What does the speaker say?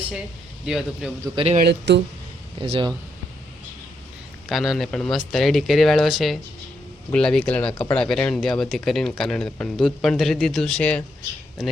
છે. દીવા ધૂપને બધું કરી વાળ્યું હતું. એ જો કાનાને પણ મસ્ત રેડી કરી વાળ્યો છે. ગુલાબી કલરના કપડાં પહેરાવીને દીવાબત્તી કરીને કાનાને પણ દૂધ પણ ધરી દીધું છે. અને.